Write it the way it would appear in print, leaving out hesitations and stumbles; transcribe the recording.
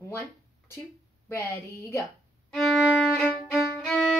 1, 2, ready, go.